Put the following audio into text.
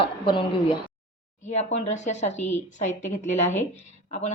बनवून घेऊया. हे आपण रस्स्यासाठी साहित्य घेतलेलं आहे. आपण.